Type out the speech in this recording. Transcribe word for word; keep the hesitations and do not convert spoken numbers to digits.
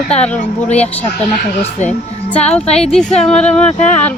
তার বুড়ো একসাথে মাখা করছে, চাল তাই দিছে আমার মাখা আর।